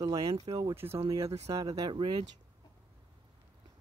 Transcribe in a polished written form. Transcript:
The landfill, which is on the other side of that ridge.